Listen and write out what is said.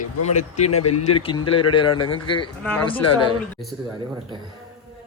ഇപ്പം ഇവിടെ എത്തിയിട്ടുണ്ടെങ്കിൽ വലിയൊരു കിൻഡൽ പരിപാടി വരാണ്ട് നിങ്ങൾക്ക് മനസ്സിലാവില്ലേ? ഒരു കാര്യം പറയട്ടെ.